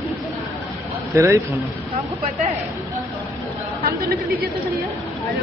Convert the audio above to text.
तेरा ही फोन है। हमको पता है। हम दोनों के लीजिए तो भैया।